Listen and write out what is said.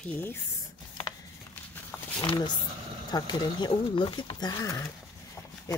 Piece. I'm gonna tuck it in here. Oh, look at that. It